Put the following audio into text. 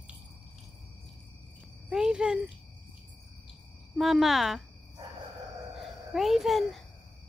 Raven. Mama. Raven.